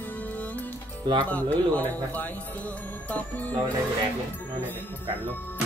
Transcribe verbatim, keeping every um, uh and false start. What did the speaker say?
Loa cùng lưới luôn nè ha. Loa này thì đẹp nha, loa này đẹp có cạnh luôn.